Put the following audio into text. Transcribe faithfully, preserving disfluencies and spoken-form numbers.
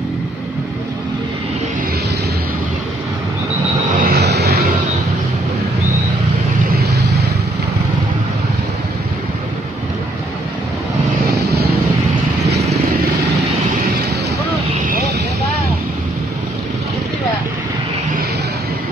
(no speech)